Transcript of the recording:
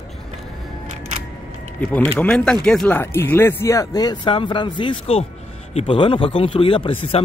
Y pues me comentan que es la iglesia de San Francisco. Y pues bueno, fue construida precisamente.